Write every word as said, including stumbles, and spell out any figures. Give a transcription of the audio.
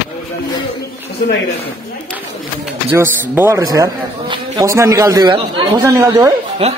जोस बवाल रहेछ यार, पसिना निकालिदियो यार, पसिना निकालिदियो है।